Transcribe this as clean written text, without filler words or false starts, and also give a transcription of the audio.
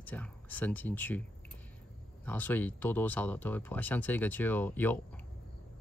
这样伸进去，然后所以多多少少都会破坏。像这个就有。